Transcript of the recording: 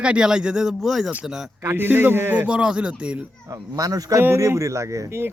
কাটিয়ে লাইছে, বোঝাই যাচ্ছে না। তিল তো বড় আছিল তিল। মানুষ কয় বুড়িয়ে বুড়িয়ে লাগে।